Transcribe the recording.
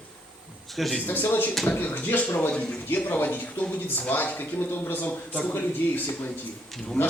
Скажіть. Так все равно, так где ж проводить, где проводить, кто будет звать, каким это образом, сколько людей всех найти. Ну, ми